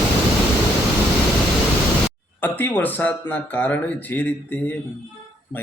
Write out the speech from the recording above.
અતિ વરસાદના કારણે જે રીતે.